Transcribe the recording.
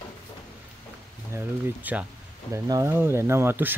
Lub vij tsam ntawm no, ntawm no mas tub.